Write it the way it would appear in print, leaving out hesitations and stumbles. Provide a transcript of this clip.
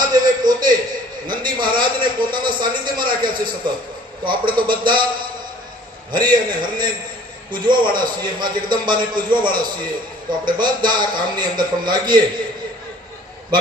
મહાદેવે પોતે નંદી મહારાજને પોતાના સાનિધ્યમાં રાખ્યા છે સતત. તો આપણે તો બધા હરિ અને હરને પૂજવા વાળા છીએ, મા જગદંબાને પૂજવા વાળા છીએ, તો આપણે બધા આ કામની અંદર પણ લાગીએ.